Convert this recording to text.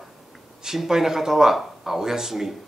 心配な方はお休み。